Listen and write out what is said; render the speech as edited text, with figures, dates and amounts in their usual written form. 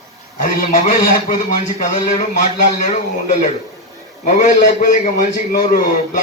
అది మొబైల్ లేకపోతే మనిషి కదలలేడు, మాట్లాడలేడు, ఉండలేడు. మొబైల్ లేకపోతే ఇంకా మనిషికి నోరు.